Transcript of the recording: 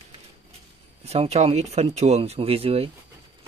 Xong cho một ít phân chuồng xuống phía dưới.